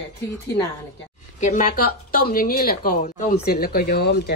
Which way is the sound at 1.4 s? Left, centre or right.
Left.